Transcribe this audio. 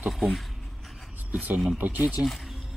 В таком специальном пакете.